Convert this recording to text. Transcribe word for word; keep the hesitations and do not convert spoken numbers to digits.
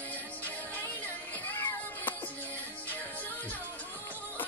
Ain't none of your business. You know who.